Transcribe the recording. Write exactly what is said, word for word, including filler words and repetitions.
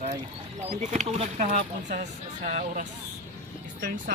Hindi katulad kahapon sa sa Oras Eastern.